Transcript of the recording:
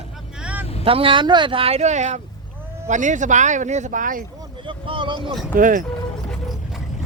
ทำงานด้วยถ่ายด้วยครับ วันนี้สบายวันนี้สบาย นู่นไปยกท่อลงนู่น เออ